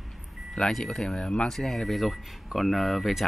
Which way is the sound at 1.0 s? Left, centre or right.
Centre.